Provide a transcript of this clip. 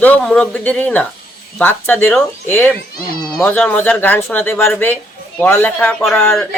তো মুরব্বীদেরই না, বাচ্চাদেরও মজার মজার গান শোনাতে পারবে। পড়ালেখা করার।